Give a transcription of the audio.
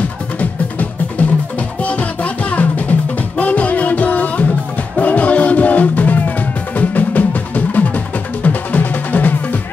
Mo mà bàbà, mo mọ̀ yànjọ́, mo mọ̀ yànjọ́.